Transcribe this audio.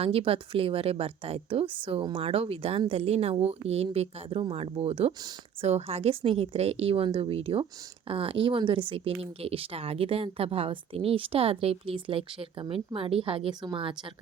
ವಾಂಗಿಬಾತ್ ಫ್ಲೇವರೇ ಬರ್ತಾಯಿತ್ತು. ಸೊ ಮಾಡೋ ವಿಧಾನದಲ್ಲಿ ನಾವು ಏನು ಬೇಕಾದರೂ ಮಾಡ್ಬೋದು. ಸೊ ಹಾಗೆ ಸ್ನೇಹಿತರೆ, ಈ ಒಂದು ವಿಡಿಯೋ, ಈ ಒಂದು ರೆಸಿಪಿ ನಿಮಗೆ ಇಷ್ಟ ಆಗಿದೆ ಅಂತ ಭಾವಿಸ್ತೀನಿ. ಇಷ್ಟ ಆದರೆ please like, share, comment ಮಾಡಿ. ಹಾಗೆ ಸುಮಾ ಆಚಾರ್.